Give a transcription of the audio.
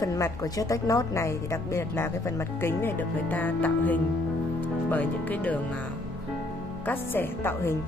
Phần mặt của chiếc Technos này thì đặc biệt là cái phần mặt kính này được người ta tạo hình bởi những cái đường cắt xẻ tạo hình.